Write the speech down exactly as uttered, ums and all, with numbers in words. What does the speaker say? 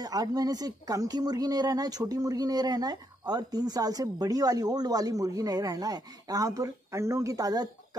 आठ महीने से कम की मुर्गी नहीं रहना है, छोटी मुर्गी नहीं रहना है और तीन साल से बड़ी वाली ओल्ड वाली मुर्गी नहीं रहना है। यहाँ पर अंडों की तादाद।